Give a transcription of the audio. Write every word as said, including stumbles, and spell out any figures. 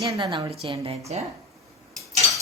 ഇനി എന്താ നമ്മൾ ചെയ്യേണ്ടത് വെച്ചാൽ?